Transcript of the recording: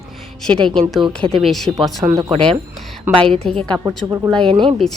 সেটাই কিন্তু খেতে বেশি পছন্দ করে। বাইরে থেকে কাপড় চোপড়গুলো এনে।